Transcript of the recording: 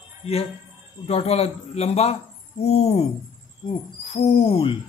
ये डॉट वाला लंबा ऊ, ऊ, फूल।